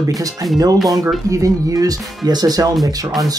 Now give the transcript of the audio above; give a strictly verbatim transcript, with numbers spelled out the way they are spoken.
Because I no longer even use the S S L mixer on